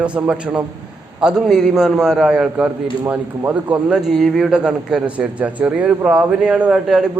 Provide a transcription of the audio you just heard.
ദിവസം ഭക്ഷണം? അതും നീതിമാന്മാരായ ആൾക്കാർ തീരുമാനിക്കും. അത് കൊന്ന ജീവിയുടെ കണക്കനുസരിച്ചാണ്. ചെറിയൊരു പ്രാവിനെയാണ് വേട്ടയാടി.